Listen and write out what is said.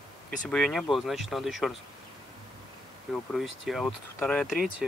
Если бы ее не было, значит, надо еще раз его провести. А вот вторая, третья.